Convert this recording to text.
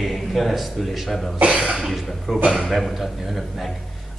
Keresztül, és ebben az összefüggésben próbálom bemutatni önöknek.